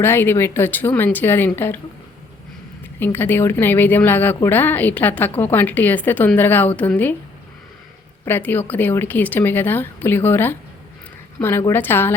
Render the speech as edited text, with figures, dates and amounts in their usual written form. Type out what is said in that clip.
కూడా ఇది పెట్టొచ్చు, మంచిగా తింటారు. ఇంకా దేవుడికి నైవేద్యం లాగా కూడా ఇట్లా తక్కువ క్వాంటిటీ చేస్తే తొందరగా అవుతుంది. ప్రతి ఒక్క దేవుడికి ఇష్టమే కదా పులిహోర, మనకు కూడా చాలా.